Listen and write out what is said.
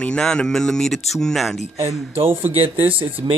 9 millimeter 290. And don't forget this, it's made.